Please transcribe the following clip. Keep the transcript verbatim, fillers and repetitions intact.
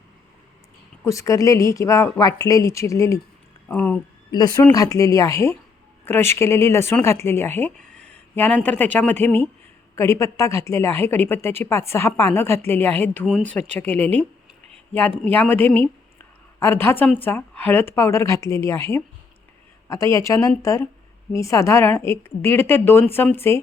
कुस्करलेली किंवा वाटलेली, चिरलेली लसूण घातलेली आहे, क्रश केलेली लसूण घातलेली आहे. यानंतर त्याच्यामध्ये मी कढीपत्ता घातलेला आहे. कढीपत्त्याची पाच सहा पानं घातलेली आहेत, धुवून स्वच्छ केलेली. या यामध्ये मी अर्धा चमचा हळद पावडर घातलेली आहे. आता याच्यानंतर मी साधारण एक दीड ते दोन चमचे.